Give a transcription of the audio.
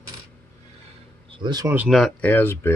So this one's not as bad.